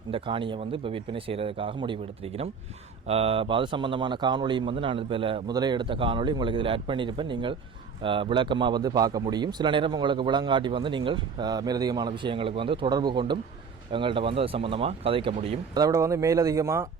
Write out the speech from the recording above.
இந்த காணியை வந்து இப்போ விற்பனை செய்கிறதுக்காக முடிவு எடுத்திருக்கிறோம். இப்போ அது சம்பந்தமான காணொலியும் வந்து நான் இப்போ முதலே எடுத்த காணொலி உங்களுக்கு இதில் ஆட் பண்ணியிருப்பேன். நீங்கள் விளக்கமாக வந்து பார்க்க முடியும். சில நேரம் உங்களுக்கு விளங்காட்டி வந்து நீங்கள் மேலதிகமான விஷயங்களுக்கு வந்து தொடர்பு கொண்டும் எங்கள்கிட்ட வந்து அது சம்பந்தமாக கதைக்க முடியும். அதை விட வந்து மேலதிகமாக